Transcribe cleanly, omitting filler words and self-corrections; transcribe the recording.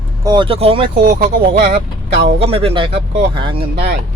ก็เจ้าของแมคโครเขาก็บอกว่าครับเก่าก็ไม่เป็นไรครับ ก็หาเงินได้